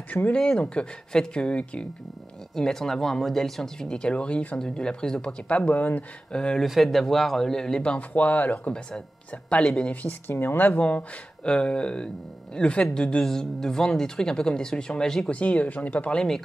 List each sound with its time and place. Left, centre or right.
0.3 s speech: centre
2.5 s speech: centre; by 6.0 s left
6.3 s speech: centre
6.6 s a man's voice: centre
8.1 s speech: left
9.6 s speech: centre
10.0 s speech: left
10.8 s speech: left
15.3 s speech: left